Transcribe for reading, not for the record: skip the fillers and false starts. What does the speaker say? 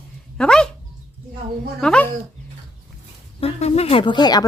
มาไป มาไป มามามาให้พ่อแขกเอาไป